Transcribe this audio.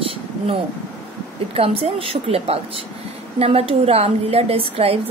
No, it comes in Shukla Paksh. Number 2, Ramlila describes